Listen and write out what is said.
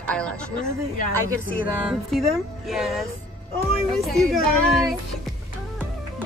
Eyelashes. Where are they? Yeah, I could see them. You could see them? Yes. Oh, I missed you guys. Bye.